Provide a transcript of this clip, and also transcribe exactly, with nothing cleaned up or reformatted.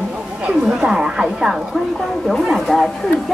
是您在海上观光游览的最佳。